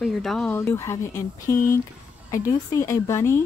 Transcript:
For your dog. You have it in pink. I do see a bunny.